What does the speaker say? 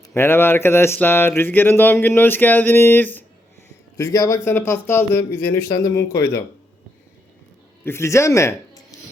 Merhaba arkadaşlar. Rüzgar'ın doğum gününe hoş geldiniz. Rüzgar, bak sana pasta aldım. Üzerine 3 tane de mum koydum. Üfleyecek mi?